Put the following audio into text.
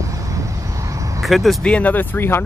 Could this be another 300?